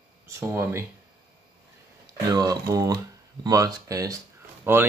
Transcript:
Suomi. Nuo muu maskeista. Oli.